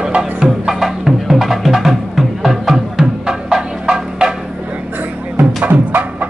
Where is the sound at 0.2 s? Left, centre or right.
Centre.